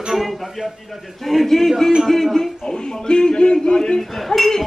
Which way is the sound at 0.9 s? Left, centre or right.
Centre.